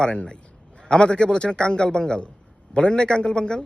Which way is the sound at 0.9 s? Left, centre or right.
Left.